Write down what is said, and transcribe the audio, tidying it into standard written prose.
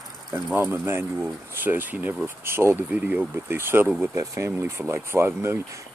And Rahm Emanuel says he never saw the video, but they settled with that family for like $5 million.